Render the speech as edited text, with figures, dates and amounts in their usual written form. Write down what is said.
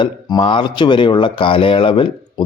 March വരെയുള്ള കാലയളവിൽ.